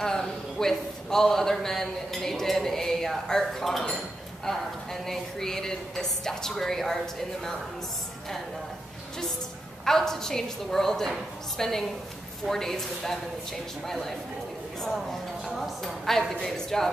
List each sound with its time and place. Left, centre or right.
0.0 s a man's voice: centre
9.8 s a woman's voice: centre
15.5 s a woman's voice: centre